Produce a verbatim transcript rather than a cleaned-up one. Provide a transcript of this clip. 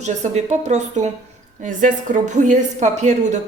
Że sobie po prostu zeskrobuję z papieru do